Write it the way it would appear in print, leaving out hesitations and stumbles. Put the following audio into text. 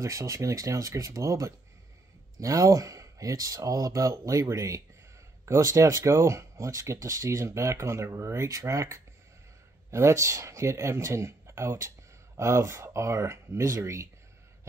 Other social media links down in the description below. But now it's all about Labor Day. Go Stamps, go. Let's get the season back on the right track. And let's get Edmonton out of our misery.